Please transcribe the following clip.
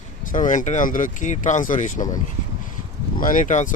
So వెంటనే అందులోకి transfer చేసిన మనీ ట్రాన్స్ఫర్.